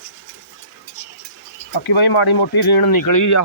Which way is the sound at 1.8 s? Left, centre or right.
Left.